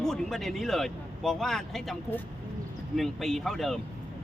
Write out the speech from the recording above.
พูดถึงประเด็นนี้เลย บอกว่าให้จำคุก1 ปีเท่าเดิม